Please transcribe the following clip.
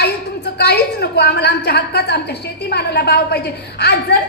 काही तुमचं काहीच नको आम्हाला, आमच्या हक्काचं, आमच्या शेतीमालाला भाव पाहिजे. आज जर